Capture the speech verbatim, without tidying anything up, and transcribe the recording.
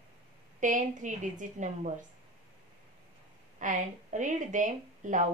ten three digit numbers and read them loud.